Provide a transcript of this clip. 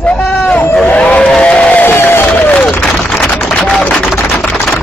So I'm very proud of you.